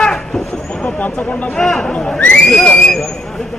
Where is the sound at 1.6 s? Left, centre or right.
Centre.